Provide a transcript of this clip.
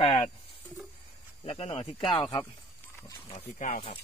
8แล้วก็หน่อที่9ครับ หน่อที่9ครับ